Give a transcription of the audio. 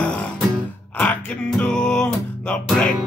I can do the break.